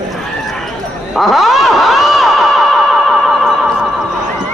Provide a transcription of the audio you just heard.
ఆహా!